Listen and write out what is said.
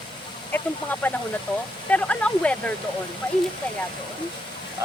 Etong mga panahon na to. Pero ano ang weather doon? Mainit kaya doon?